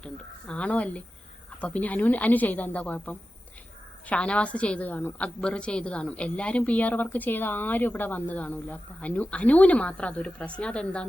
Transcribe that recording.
ആണോ അല്ലേ? അപ്പോൾ പിന്നെ അനു ചെയ്താൽ എന്താ കുഴപ്പം? ഷാനവാസ് ചെയ്ത് കാണും, അക്ബർ ചെയ്ത് കാണും, എല്ലാവരും PR work ചെയ്ത് ആരും ഇവിടെ വന്ന് കാണൂല. അപ്പോൾ അനുവിന് മാത്രം അതൊരു പ്രശ്നം. അതെന്താണെന്ന്